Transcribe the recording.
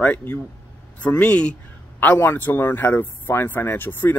Right? For me, I wanted to learn how to find financial freedom.